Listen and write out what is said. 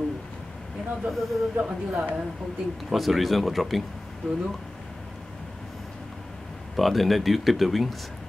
Then now drop, drop, drop, drop, drop until whole thing become yellow. What's the reason for dropping? Don't know. But other than that, do you clip the wings?